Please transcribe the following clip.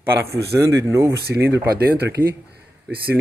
Parafusando de novo o cilindro para dentro aqui. O cilindro.